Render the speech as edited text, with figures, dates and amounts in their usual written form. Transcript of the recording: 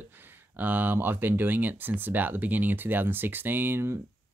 I've been doing it since about the beginning of 2016.